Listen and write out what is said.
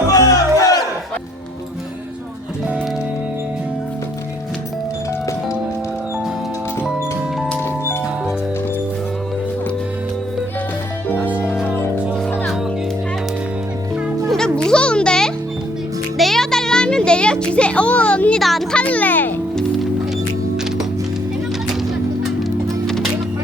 근데 무서운데? 내려달라 하면 내려주세요. 어, 언니 나 안 탈래.